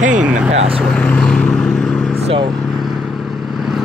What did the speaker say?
The password. So.